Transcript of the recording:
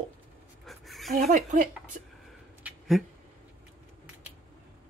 あ、やばい、これ。え？